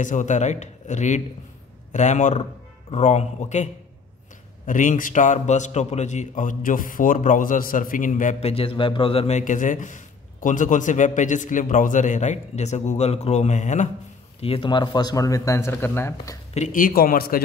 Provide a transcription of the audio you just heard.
कैसे होता है, right, read RAM और ROM, okay, ring star bus topology, और जो 4 browser surfing in web pages, web browser में कैसे कौन से कौन से वेब पेजेस के लिए ब्राउज़र है, राइट, जैसे गूगल क्रोम है ना। तो ये तुम्हारा फर्स्ट मॉडल में इतना आंसर करना है। फिर ई कॉमर्स का जो।